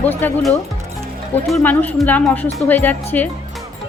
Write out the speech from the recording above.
অবস্থাগুলো। প্রচুর মানুষ শুনলাম অসুস্থ হয়ে যাচ্ছে।